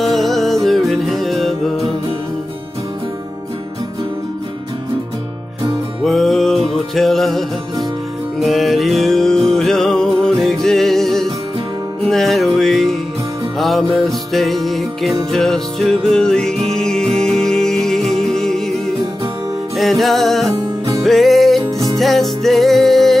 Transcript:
Father in heaven. The world will tell us that you don't exist, that we are mistaken just to believe. And our faith is tested.